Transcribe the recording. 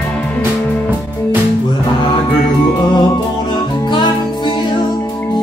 Well, I grew up on a cotton field.